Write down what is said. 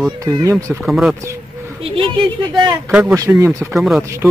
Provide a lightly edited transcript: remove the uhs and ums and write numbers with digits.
Вот немцы в Комрат. Идите сюда. Как вошли немцы в Комрат? Что